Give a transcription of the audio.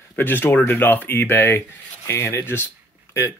But just ordered it off eBay, and it